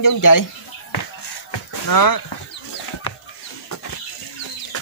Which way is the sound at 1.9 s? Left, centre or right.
Left.